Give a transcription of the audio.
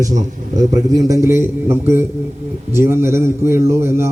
അത് പ്രകൃതി ഉണ്ടെങ്കിലേ നമുക്ക് ജീവൻ നിലനിൽക്കുകയുള്ളൂ എന്ന.